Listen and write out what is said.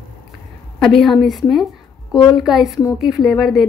अभी हम इसमें कोल का स्मोकी फ्लेवर देने।